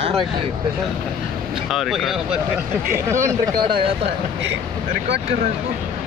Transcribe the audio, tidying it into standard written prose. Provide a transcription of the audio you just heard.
हाँ, record. Record आया था, रिकॉर्ड कर रहा है।